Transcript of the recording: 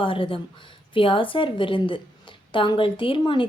பாரதம். வியாசர் விருந்து. தாங்கள் தீர்மானித்த.